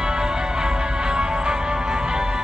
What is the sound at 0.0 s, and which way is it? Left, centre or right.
Music, centre.